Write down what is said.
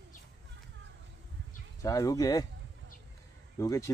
자, 요게.